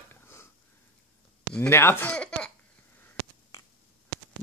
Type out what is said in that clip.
Nap.